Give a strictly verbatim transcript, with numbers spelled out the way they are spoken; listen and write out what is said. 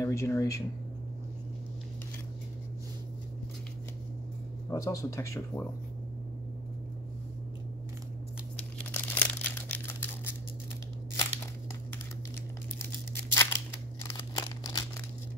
Every generation. Oh, it's also textured foil.